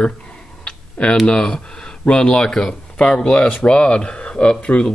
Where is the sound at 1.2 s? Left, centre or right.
Centre.